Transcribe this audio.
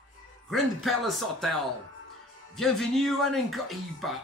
Grand Palace Hotel. Bienvenue à Ih, pá.